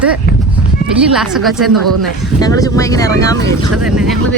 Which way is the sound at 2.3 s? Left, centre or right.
Centre.